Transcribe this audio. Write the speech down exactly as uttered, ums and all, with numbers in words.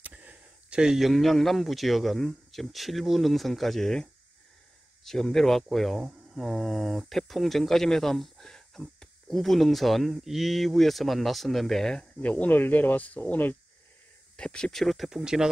저희 영양 남부 지역은 지금 칠 부 능선까지 지금 내려왔고요. 어, 태풍 전까지만 해도 한, 한 구 부 능선 이 부에서만 났었는데, 이제 오늘 내려와서 오늘 십칠 호 태풍 지나가.